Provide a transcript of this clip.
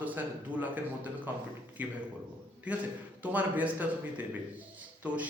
তো স্যার 2 লাখের মধ্যে আমি কমপ্লিট কীভাবে করবো? ঠিক আছে, তোমার বেস্টটা তুমি দেবে। তো।